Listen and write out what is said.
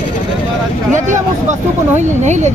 यदि हम उस वस्तु को नहीं ले।